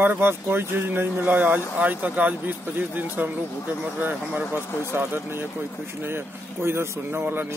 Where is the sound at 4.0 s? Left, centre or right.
Right.